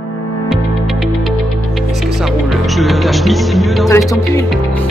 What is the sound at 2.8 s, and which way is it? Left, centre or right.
Speech, centre.